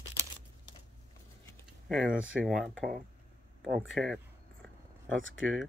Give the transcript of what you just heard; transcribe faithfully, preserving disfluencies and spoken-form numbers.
Hey, let's see what pop. Okay, that's good.